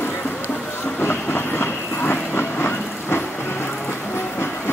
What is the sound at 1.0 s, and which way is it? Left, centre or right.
Train, left.